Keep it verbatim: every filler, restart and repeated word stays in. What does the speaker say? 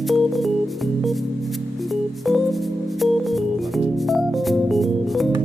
Sa baba.